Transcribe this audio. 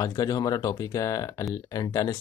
आज का जो हमारा टॉपिक है टेनिस।